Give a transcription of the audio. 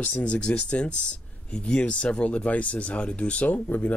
Person's existence. He gives several advices how to do so. Rabbi.